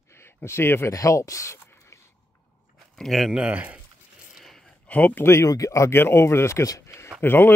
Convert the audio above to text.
and see if it helps. And hopefully I'll get over this, because there's only